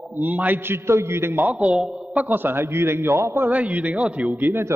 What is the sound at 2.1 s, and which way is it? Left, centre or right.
A man's voice, right.